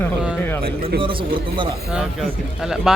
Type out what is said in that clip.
നൻപൻ എന്ന് പറഞ്ഞ സുഹൃത്തെന്നാ. അല്ല.